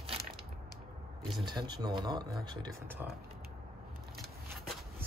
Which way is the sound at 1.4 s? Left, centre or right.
Centre.